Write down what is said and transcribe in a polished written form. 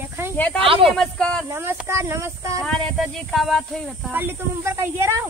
नेताजी नमस्कार। नमस्कार, नमस्कार। हाँ नेताजी, का बात हुई बता। कल तुम हम पर कहीं गए रहो?